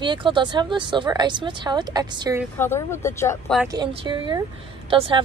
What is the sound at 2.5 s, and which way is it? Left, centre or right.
Speech, centre.